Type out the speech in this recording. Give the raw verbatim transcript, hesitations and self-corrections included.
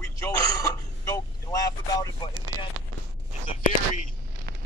We joke, joke and laugh about it, but in the end, it's a very.